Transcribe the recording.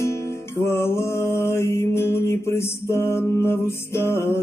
Хвала Ему непрестанно в устах.